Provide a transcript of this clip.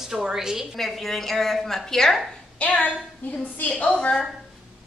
Story. My viewing area from up here, and you can see over.